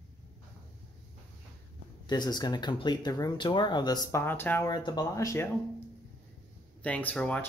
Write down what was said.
This is going to complete the room tour of the Spa Tower at the Bellagio. Thanks for watching.